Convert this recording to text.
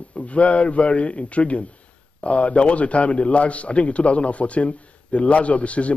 Very, very intriguing. There was a time in the last, I think in 2014, the last of the season,